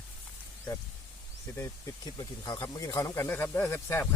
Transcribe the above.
ก็สิได้ปิดคลิปมากินข้าวครับมากินข้าวน้ำกันนะครับเด้อแซ่บๆ